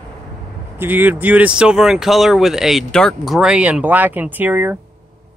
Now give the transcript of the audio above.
Give you a good view, it is silver in color with a dark gray and black interior.